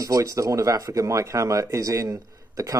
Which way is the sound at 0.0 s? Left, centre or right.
Right.